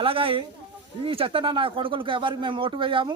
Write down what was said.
అలాగే ఈ చెత్త నా కొడుకులకు ఎవరికి మేము ఓటు వేయము.